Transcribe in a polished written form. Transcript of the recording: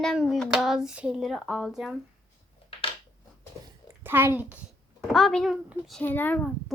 Bir bazı şeyleri alacağım. Terlik. Aa, benim unuttuğum şeyler var.